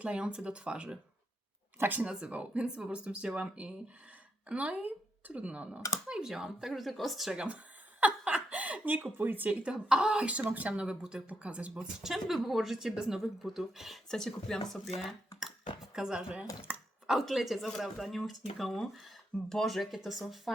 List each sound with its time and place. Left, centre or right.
0.0 s speech: right
1.8 s speech: right
2.0 s speech: right
6.1 s speech: centre
7.3 s speech: right
8.0 s laughter: right
9.1 s speech: right
9.7 s speech: centre
10.8 s speech: centre
11.8 s speech: centre
14.1 s speech: centre
16.0 s speech: centre
16.7 s chopping: right
17.1 s speech: centre